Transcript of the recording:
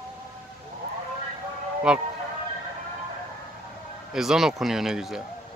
Bak. Ezan okunuyor ne güzel.